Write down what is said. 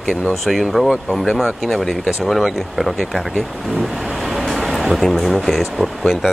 Que no soy un robot, hombre máquina, verificación hombre máquina. Espero que cargue, porque imagino que es por cuenta.